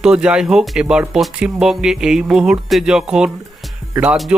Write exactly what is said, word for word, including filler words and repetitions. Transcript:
তো যাই হোক, এবার পশ্চিমবঙ্গে এই মুহূর্তে যখন রাজ্য।